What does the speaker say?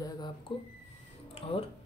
जाएगा आपको। और।